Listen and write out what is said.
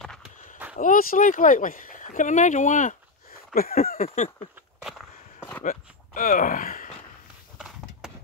A little slick lately. I couldn't imagine why. But.